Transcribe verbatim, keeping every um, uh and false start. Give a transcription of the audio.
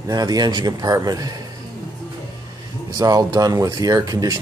Now the engine compartment is all done with the air conditioning.